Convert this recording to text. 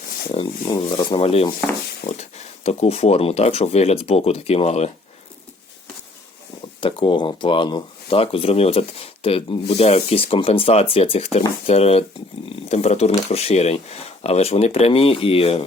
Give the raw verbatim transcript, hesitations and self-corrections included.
Ну, зараз намалюємо от таку форму, так, щоб вигляд збоку такий мали. От такого плану. Так, зрозуміло, це буде якась компенсація цих тер- тер- температурних розширень. Але ж вони прямі і.